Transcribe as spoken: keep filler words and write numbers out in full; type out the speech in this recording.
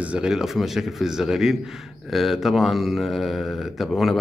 الزغاليل أو في مشاكل في الزغاليل. آه، طبعا آه، تابعونا بقى.